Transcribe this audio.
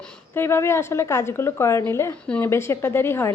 তো এইভাবে আসলে কাজগুলো করে নিলে বেশি একটা দেরি হয়।